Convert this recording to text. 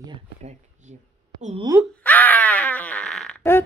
Ja, kijk hier. Het